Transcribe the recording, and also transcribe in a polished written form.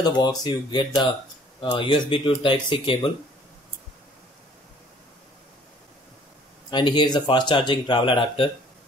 The box you get the USB to Type-C cable, and here is the fast charging travel adapter.